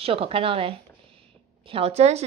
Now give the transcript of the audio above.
袖口看到没？挑针是。